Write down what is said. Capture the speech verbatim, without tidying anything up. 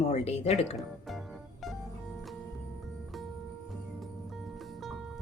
Mould ചെയ്തെടുക്കണം.